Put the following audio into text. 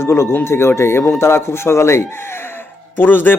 গুলো ঘুম থেকে ওঠে এবং তারা খুব সকালেই পুরুষদের।